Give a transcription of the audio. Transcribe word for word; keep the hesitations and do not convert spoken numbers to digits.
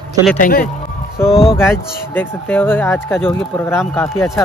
चलिए thank you. So guys देख सकते हो आज का जो कि प्रोग्राम काफ़ी अच्छा।